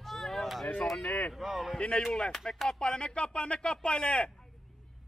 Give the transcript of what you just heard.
Se Sonni. Sinne Julle. Me kappailee, me kappailee, me kappailee!